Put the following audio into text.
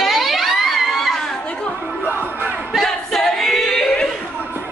Pepsi!